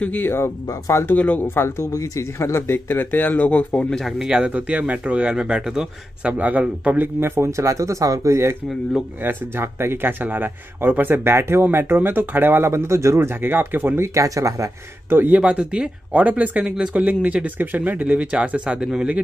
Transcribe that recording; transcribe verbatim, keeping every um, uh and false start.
क्योंकि फालतू के लोग फालतू की चीज़ें मतलब देखते रहते हैं, या लोगों को फ़ोन में झांकने की आदत होती है। मेट्रो वगैरह में बैठो तो सब, अगर पब्लिक में फ़ोन चलाते हो तो सब कोई एक लोग ऐसे झांकता है कि क्या चला रहा है, और ऊपर से बैठे हो मेट्रो में तो खड़े वाला बंदा तो जरूर झांकेगा आपके फ़ोन में कि क्या चला रहा है। तो ये बात होती है। ऑर्डर प्लेस करने के लिए इसको लिंक नीचे डिस्क्रिप्शन में, डिलीवरी चार से सात दिन में मिलेगी।